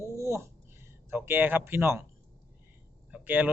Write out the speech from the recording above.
เถ้าแก่ครับพี่น้อง เถ้าแก่ร